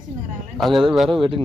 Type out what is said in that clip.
அங்கே ஏதோ வேற வெட்டி.